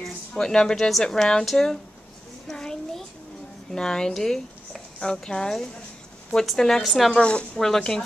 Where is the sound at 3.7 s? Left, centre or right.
Centre.